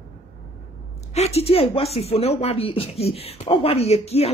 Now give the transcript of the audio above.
Atiti ẹ wa si fo nẹ, ọ wa rhie kia.